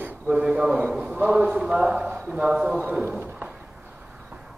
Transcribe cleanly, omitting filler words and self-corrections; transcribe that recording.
В этой экономике устанавливается на финансовых рынках.